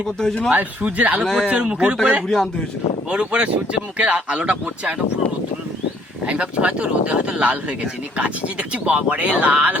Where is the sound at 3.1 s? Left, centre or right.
Centre.